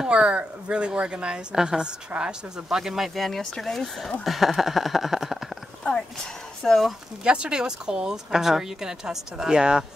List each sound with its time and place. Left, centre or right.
0.0 s a woman's voice: right
2.7 s speech: centre
3.3 s speech: centre
6.6 s speech: centre
7.2 s a woman's voice: centre